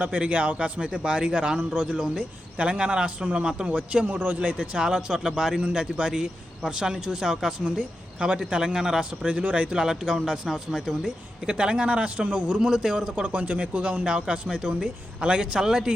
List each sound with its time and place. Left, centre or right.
0.0 s a man's voice: right
3.7 s a man's voice: right
4.4 s a man's voice: right; by 9.0 s centre
9.5 s a man's voice: right
9.8 s speech: centre
11.4 s a man's voice: right
13.2 s a man's voice: right
15.6 s speech: centre